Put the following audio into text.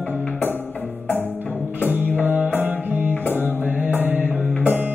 時は刻める。